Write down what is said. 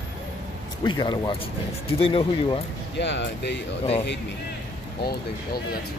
We gotta watch the dance. Do they know who you are? Yeah, they hate me. All the dancers.